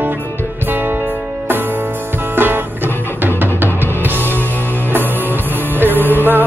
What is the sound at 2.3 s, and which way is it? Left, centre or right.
Music, right.